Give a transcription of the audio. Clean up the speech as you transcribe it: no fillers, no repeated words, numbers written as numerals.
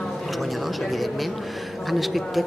Els guanyadors, evidentment, han escrit.